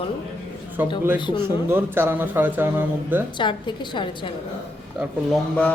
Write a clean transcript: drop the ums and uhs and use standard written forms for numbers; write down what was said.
সবগুলোই খুব সুন্দর, 4 আনা 4.5 আনার মধ্যে। 4 থেকে 4.5 আনা। তারপর লম্বা।